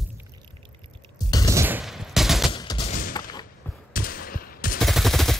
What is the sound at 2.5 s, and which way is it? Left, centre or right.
Fusillade, centre.